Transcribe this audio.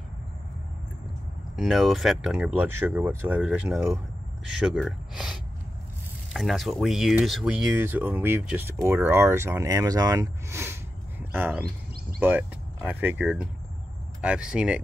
No effect on your blood sugar whatsoever. There's no sugar. And that's what we use. We use, and we just order ours on Amazon. But I figured I've seen it.